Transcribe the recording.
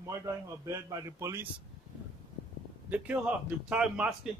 Murdered in her bed by the police. They kill her. They tie masking.